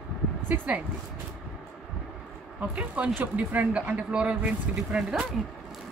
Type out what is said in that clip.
690. Okay, కొంచెం డిఫరెంట్గా, అంటే ఫ్లోరల్ ప్రింట్స్కి డిఫరెంట్గా.